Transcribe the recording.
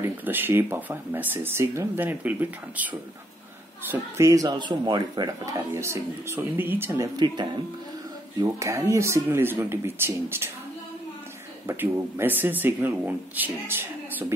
To the shape of a message signal, then it will be transferred. So phase also modified of a carrier signal. So in the each and every time your carrier signal is going to be changed, but your message signal won't change. So